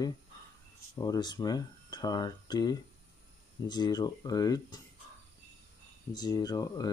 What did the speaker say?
और इसमें 30 08 0।